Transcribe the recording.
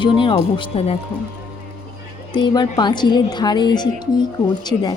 দুজনের অবস্থা দেখো। তো এবার পাঁচিলের ধারে এসে কি করছে দেখো।